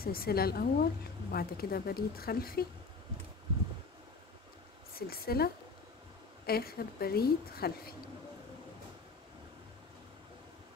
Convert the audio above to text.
سلسلة الأول وبعد كده بريد خلفي، سلسلة، آخر بريد خلفي.